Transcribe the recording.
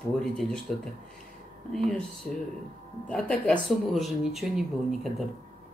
Спорить или что-то. И всё. А так особо уже ничего не было никогда.